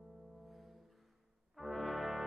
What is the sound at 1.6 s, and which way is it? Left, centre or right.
Brass instrument, centre.